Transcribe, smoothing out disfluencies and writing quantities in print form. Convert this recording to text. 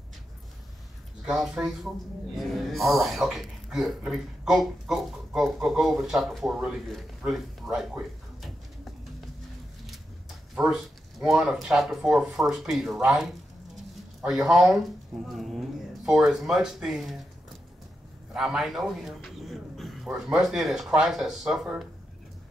Is God faithful? Yes. All right, okay, good. Let me go over to chapter 4 really good, really right quick. Verse 1 of chapter 4 of 1 Peter, right? Are you home? Mm-hmm. Yes. For as much then that I might know him, for as much then as Christ has suffered